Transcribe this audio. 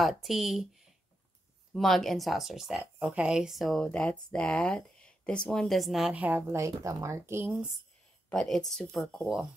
Tea mug and saucer set. Okay, so that's that. This one does not have like the markings, but it's super cool.